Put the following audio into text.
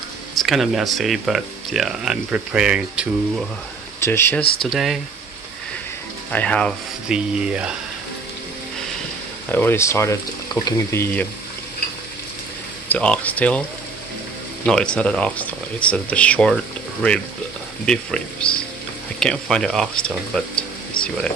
It's kind of messy, but yeah, I'm preparing two dishes today. I already started cooking the oxtail. No, it's not an oxtail. It's the short rib, beef ribs. I can't find the oxtail, but let's see what I